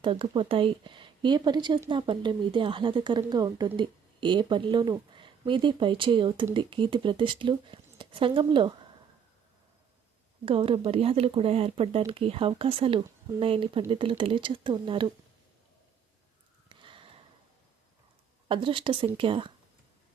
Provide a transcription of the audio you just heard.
తగ్గిపోతాయి. ఏ పని చేసినా ఆ పనిలో మీదే ఆహ్లాదకరంగా ఉంటుంది. ఏ పనిలోనూ మీదే పైచేయి అవుతుంది. కీర్తి ప్రతిష్టలు, సంఘంలో గౌరవ మర్యాదలు కూడా ఏర్పడడానికి అవకాశాలు ఉన్నాయని పండితులు తెలియజేస్తూ ఉన్నారు. అదృష్ట సంఖ్య.